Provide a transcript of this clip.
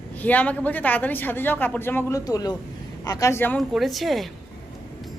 হে আমাকে বলছে তাড়াতাড়ি ছাদে যাও, কাপড় জামাগুলো তোলো। আকাশ যেমন করেছে।